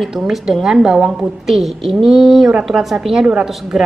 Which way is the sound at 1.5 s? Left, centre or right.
Centre.